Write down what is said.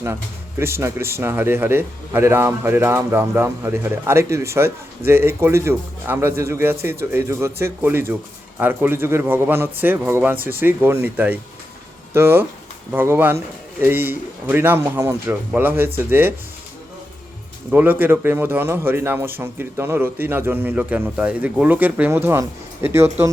কৃষ্ণ কৃষ্ণ হরে হরে, হরে রাম হরে রাম রাম রাম হরে হরে। আরেকটি বিষয় যে এই কলিযুগ, আমরা যে যুগে আছি এই যুগ হচ্ছে কলিযুগ, আর কলিযুগের ভগবান হচ্ছে ভগবান শ্রী শ্রী গৌর নিতাই। তো ভগবান এই হরিনাম মহামন্ত্র বলা হয়েছে যে গোলকেরও প্রেমধন হরিনাম ও সংকীর্তন রতি না জন্মিল কেন তাই। এই যে গোলকের প্রেমধন, এটি অত্যন্ত।